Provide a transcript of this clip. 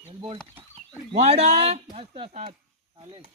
Wide आहे. जास्त सात चालेल.